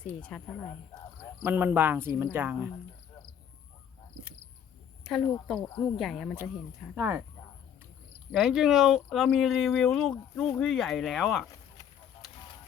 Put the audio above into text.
สีชัดเท่าไหร่ มันบางสีมันจางไง ถ้าลูกโตลูกใหญ่อะมันจะเห็นชัด ใช่แต่จริงๆเรามีรีวิวลูกที่ใหญ่แล้วอ่ะ